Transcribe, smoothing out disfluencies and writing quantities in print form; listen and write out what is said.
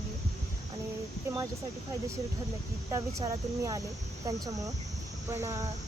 आणि ते माझ्यासाठी फायदेशीर ठरलं की त्या विचारातून मी आले त्यांच्यामुळं. पण.